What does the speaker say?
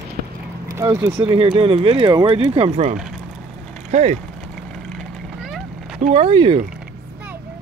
I was just sitting here doing a video, and where'd you come from? Hey, who are you?